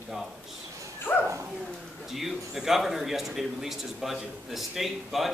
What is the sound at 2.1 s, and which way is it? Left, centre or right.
Speech, centre.